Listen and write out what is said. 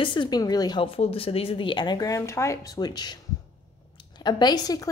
This has been really helpful. So these are the anagram types, which are basically